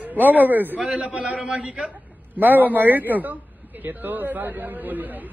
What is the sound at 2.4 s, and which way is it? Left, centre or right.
A man's voice, right.